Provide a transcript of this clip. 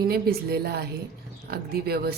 भिजलेला आहे अगदी व्यवस्थित.